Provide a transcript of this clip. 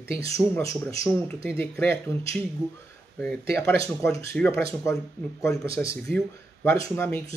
Tem súmula sobre o assunto, tem decreto antigo, aparece no Código Civil, aparece no Código de Processo Civil, vários fundamentos.